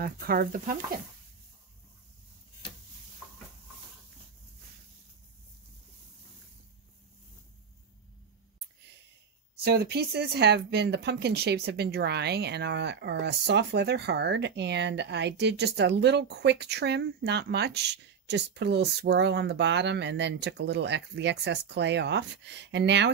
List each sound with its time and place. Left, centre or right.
0.0 s speech: right
9.7 s speech: right